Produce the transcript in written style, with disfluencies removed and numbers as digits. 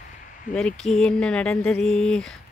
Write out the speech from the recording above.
இவருக்கு என்ன நடந்தது?